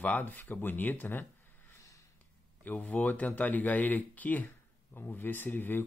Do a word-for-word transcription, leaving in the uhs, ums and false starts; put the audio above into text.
Fica bonito, né? Eu vou tentar ligar ele aqui. Vamos ver se ele veio.